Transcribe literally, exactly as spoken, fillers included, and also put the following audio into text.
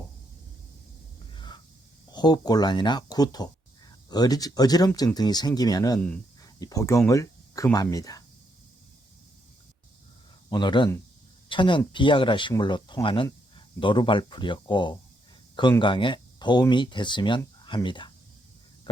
호흡곤란이나 구토, 어지럼증 등이 생기면은 복용을 금합니다. 오늘은 천연 비아그라 식물로 통하는 노루발풀이었고 건강에 도움이 됐으면 합니다.